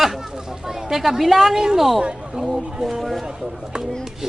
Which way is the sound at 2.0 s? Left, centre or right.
Right.